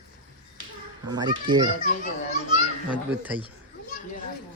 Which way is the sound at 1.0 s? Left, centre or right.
Centre.